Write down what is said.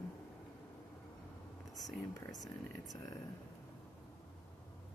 The same person. It's a.